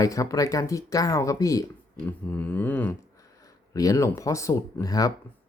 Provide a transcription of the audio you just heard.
ไปครับรายการที่ 9 ครับพี่ เหรียญหลวงพ่อสุดนะครับ